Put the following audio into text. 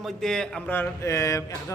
মধ্যে আমরা একজন।